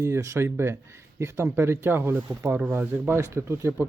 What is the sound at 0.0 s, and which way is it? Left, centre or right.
Speech, right.